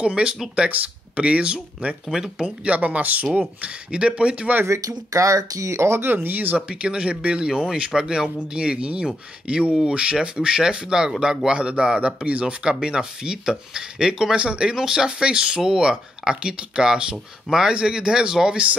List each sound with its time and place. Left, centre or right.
0.0 s speech: right
0.7 s speech: right
2.0 s speech: centre
2.6 s speech: right
3.3 s speech: right
5.9 s speech: right
6.2 s speech: right
6.7 s speech: right
12.6 s speech: right
14.3 s speech: right
14.8 s speech: centre